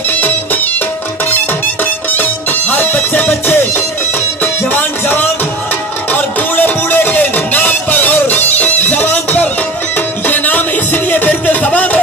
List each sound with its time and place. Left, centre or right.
2.1 s music: left